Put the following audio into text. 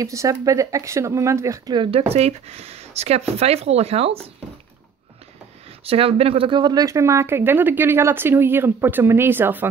Dus ze hebben bij de Action op het moment weer gekleurde duct tape. Dus ik heb 5 rollen gehaald. Dus daar gaan we binnenkort ook heel wat leuks mee maken. Ik denk dat ik jullie ga laten zien hoe je hier een portemonnee zelf van